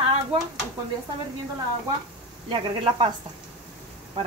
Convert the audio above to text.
Agua, y cuando ya estaba hirviendo la agua, le agregué la pasta.